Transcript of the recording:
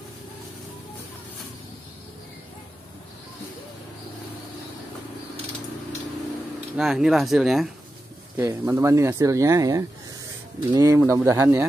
Nah, inilah hasilnya. Oke, teman-teman, ini hasilnya ya. Ini mudah-mudahan ya.